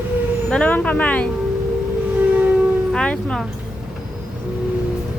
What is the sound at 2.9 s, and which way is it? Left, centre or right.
Speech, centre.